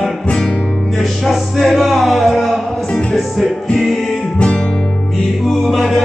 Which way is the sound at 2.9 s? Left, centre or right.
Centre.